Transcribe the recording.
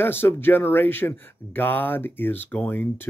Successive generation, God is going to.